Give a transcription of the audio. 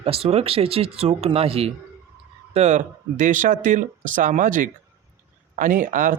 सुरक्षेची चूक नाही, तर देशातील सामाजिक आणि आर्थिक.